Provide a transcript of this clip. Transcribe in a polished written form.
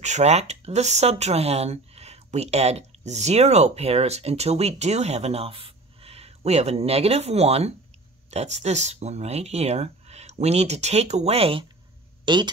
Subtract the subtrahend. We add 0 pairs until we do have enough. We have a negative 1. That's this one right here. We need to take away 8